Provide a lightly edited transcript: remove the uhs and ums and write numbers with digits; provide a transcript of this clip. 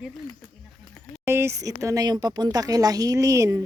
Guys, ito na yung papunta kay Lahilin.